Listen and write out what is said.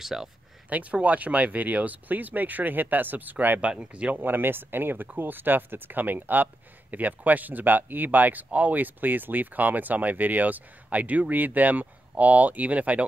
Yourself. Thanks for watching my videos. Please make sure to hit that subscribe button because you don't want to miss any of the cool stuff that's coming up. If you have questions about e-bikes, always please leave comments on my videos. I do read them all, even if I don't